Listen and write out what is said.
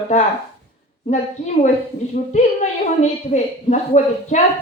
Навчимось між рутинної гонитви знаходить час.